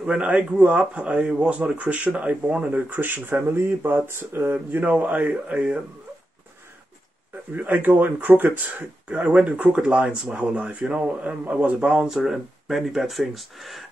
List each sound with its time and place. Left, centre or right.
0.0 s speech: centre
7.5 s speech: right; by 13.8 s centre